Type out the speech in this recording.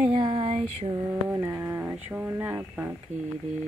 আয় সোনা সোনা পাখি রে।